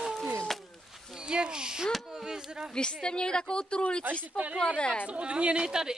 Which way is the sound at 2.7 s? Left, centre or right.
Left.